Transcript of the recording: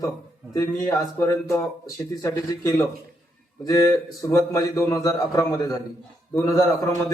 ते मी आजपर्यंत शेतीसाठी जे केलं, म्हणजे सुरुवात माझी 2011मध्ये झाली. 2011मध्ये.